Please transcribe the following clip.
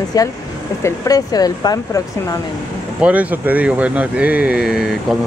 El precio del pan próximamente. Por eso te digo, bueno, cuando